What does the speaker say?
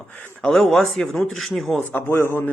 Але у вас є внутрішній голос, або його немає.